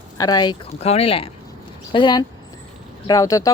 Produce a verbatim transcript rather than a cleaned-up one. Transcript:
อะไรของเขานี่แหละ เพราะฉะนั้นเราจะต้อง